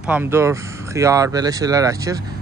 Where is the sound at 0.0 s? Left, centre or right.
Centre.